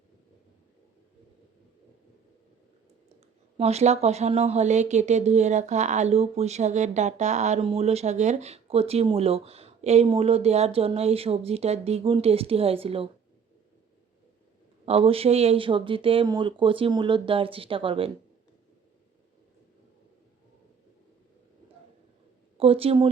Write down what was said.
মশলা কষানো হলে কেটে ধুয়ে রাখা আলু, পুঁইশাকের ডাঁটা আর মূলো শাকের কচি মূলো। এই মূলো দেওয়ার জন্য এই সবজিটা দ্বিগুণ টেস্টি হয়েছিল। অবশ্যই এই সবজিতে কচি মূলো দেওয়ার চেষ্টা করবেন। কচি মূলো।